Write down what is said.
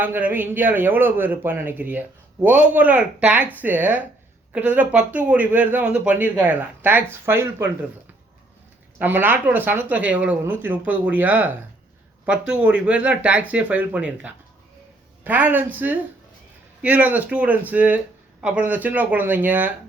வாங்குறவன் இந்தியாவில் எவ்வளோ பேர் இருப்பான்னு நினைக்கிறீங்க? ஓவரால் டேக்ஸு கிட்டத்தட்ட 10 கோடி பேர் தான் வந்து பண்ணியிருக்காங்களாம் டேக்ஸ் ஃபைல் பண்ணுறது. நம்ம நாட்டோட சனத்தொகை எவ்வளோ? 130 கோடியா? 10 கோடி பேர் தான் டேக்ஸே ஃபைல் பண்ணியிருக்கான். பேலன்ஸு இதில் அந்த ஸ்டூடெண்ட்ஸு, அப்புறம் இந்த சின்ன குழந்தைங்க.